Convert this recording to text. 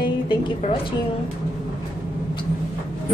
Thank you for watching.